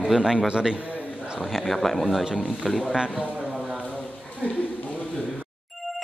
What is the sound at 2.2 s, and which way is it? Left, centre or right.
Speech, centre.